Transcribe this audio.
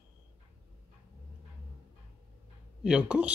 Et encore.